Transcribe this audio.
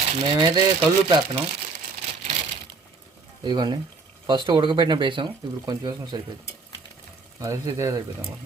మేమైతే కళ్ళు పేస్తున్నాం. ఇదిగోండి, ఫస్ట్ ఉడకబెట్టినప్పుడు వేసాం, ఇప్పుడు కొంచెం వేసుకుని సరిపోయింది. అది ఇదే సరిపోయింది.